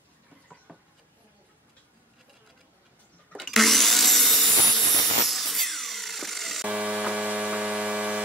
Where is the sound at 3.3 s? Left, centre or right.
Centre.